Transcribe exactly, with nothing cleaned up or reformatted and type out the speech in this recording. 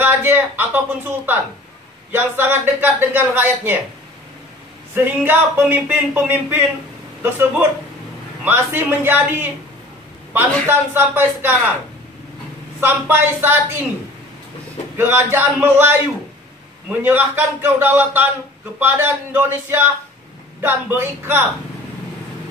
Raja ataupun sultan yang sangat dekat dengan rakyatnya. Sehingga pemimpin-pemimpin tersebut masih menjadi panutan sampai sekarang. Sampai saat ini, Kerajaan Melayu menyerahkan kedaulatan kepada Indonesia dan berikrar.